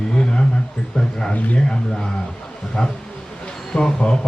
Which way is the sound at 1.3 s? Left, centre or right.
Left.